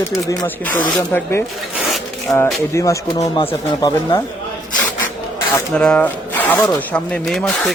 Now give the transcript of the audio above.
April 2 মাস কিন্তু অভিযান থাকবে। এই 2 মাস কোনো মাছ আপনারা পাবেন না। আপনারা আবারও সামনে মে মাস থেকে।